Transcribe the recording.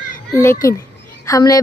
लेकिन हमने।